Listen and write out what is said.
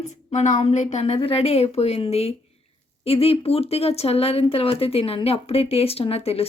మన ఆమ్లెట్ అన్నది రెడీ అయిపోయింది. ఇది పూర్తిగా చల్లారిన తర్వాతే తినండి, అప్పుడే టేస్ట్ అన్నది తెలుస్తుంది.